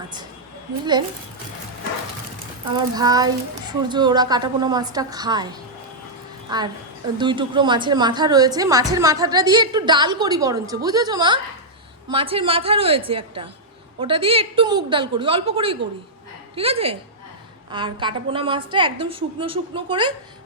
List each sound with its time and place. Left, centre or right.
2.7 s a woman's voice: centre